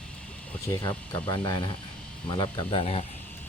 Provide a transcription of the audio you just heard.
โอเคครับ กลับบ้านได้นะฮะ มารับกลับได้นะครับ